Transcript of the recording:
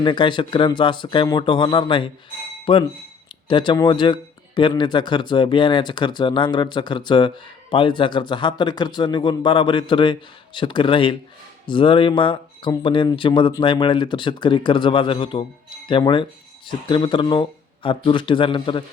काही शेतकऱ्यांचं असं काही मोठं होणार नाही, पण त्याच्यामुळं जे पेरणीचा खर्च, बियाण्याचा खर्च, नांगरटचा खर्च, पाळीचा खर्च हा तरी खर्च निघून बराबरी तरी शेतकरी राहील. जर विमा कंपन्यांची मदत नाही मिळाली तर शेतकरी कर्जबाजारी होतो. त्यामुळे शेतकरी मित्रांनो, अतिवृष्टी झाल्यानंतर.